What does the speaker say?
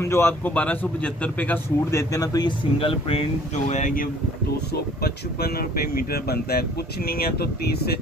हम जो आपको 1275 रुपये का सूट देते हैं ना, तो ये सिंगल प्रिंट जो है ये 255 रुपये मीटर बनता है। कुछ नहीं है तो 30 से।